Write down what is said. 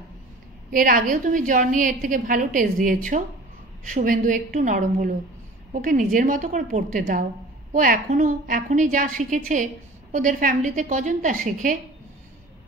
এর আগেও তুমি জ্বর নিয়ে এর থেকে ভালো টেস্ট দিয়েছ। শুভেন্দু একটু নরম হলো। ওকে নিজের মতো করে পড়তে দাও। ও এখনই যা শিখেছে ওদের ফ্যামিলিতে কজন তা শেখে?